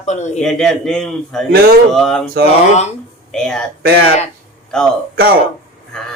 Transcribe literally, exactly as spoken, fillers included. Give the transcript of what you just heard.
เฮ็ดเด็ดหนึ่ง หนึ่ง สอง สอง แปด แปด เก้า เก้า ห้า